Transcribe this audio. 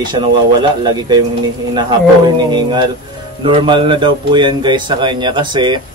Siya nawawala, lagi kayong hinahapo, hinihingal. Normal na daw po yan guys sa kanya kasi.